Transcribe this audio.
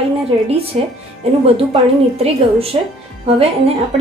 Ready છે, એનું બધું પાણી નીતરી ગયું છે. હવે એને આપણે